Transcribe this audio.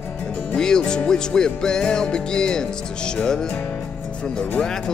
And the wheel to which we're bound begins to shudder from the rattle.